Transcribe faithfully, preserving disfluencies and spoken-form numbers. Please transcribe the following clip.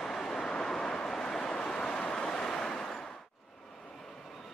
(no speech)